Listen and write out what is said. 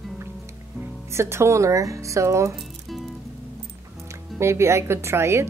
It's a toner, so maybe I could try it.